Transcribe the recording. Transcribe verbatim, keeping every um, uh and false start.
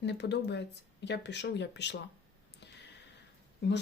Не подобається, я пішов, я пішла.